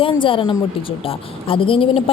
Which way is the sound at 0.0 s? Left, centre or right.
Centre.